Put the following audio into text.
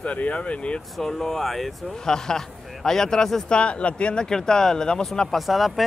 Gustaría venir solo a eso. Allá atrás está la tienda que ahorita le damos una pasada,